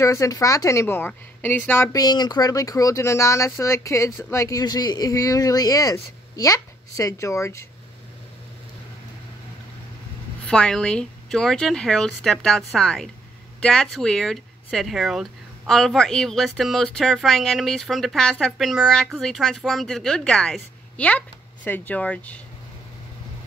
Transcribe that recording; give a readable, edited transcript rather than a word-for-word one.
Isn't fat anymore, and he's not being incredibly cruel to the non-athletic kids like he usually is. Yep, said George. Finally, George and Harold stepped outside. That's weird, said Harold. All of our evilest and most terrifying enemies from the past have been miraculously transformed into good guys. Yep, said George.